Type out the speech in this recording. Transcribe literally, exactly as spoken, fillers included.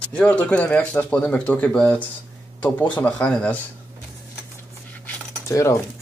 Žiauriai tokių nemėgstu, nes ploni mygtukai, bet taupau su mechaninės. Tai yra.